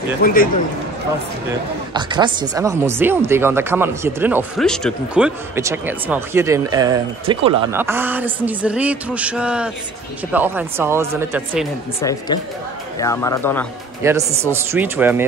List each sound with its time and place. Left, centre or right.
0.2 s a man's voice: left
2.0 s speech: centre
12.0 s speech: centre
14.0 s speech: centre